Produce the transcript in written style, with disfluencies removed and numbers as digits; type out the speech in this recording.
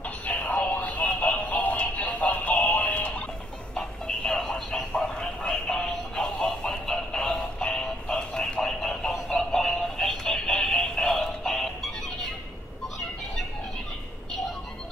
Все дружно танцуйте со мной. Я хоть весь покрыт броней, с головы до пятки. Танцы пойдем с тобой, веселее, ребятки.